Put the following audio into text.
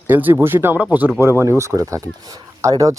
LC ভুসিটা আমরা প্রচুর পরিমাণে ইউজ করে থাকি। আর এটা হচ্ছে।